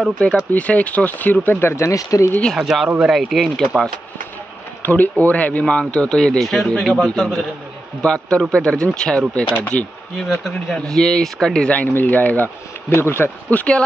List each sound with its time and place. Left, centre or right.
0.0 s speech: centre; by 2.0 s left
2.0 s speech: left
2.5 s speech: centre
4.8 s a man's voice: left; by 7.4 s centre
8.0 s a man's voice: centre
10.4 s a man's voice: centre
11.8 s speech: left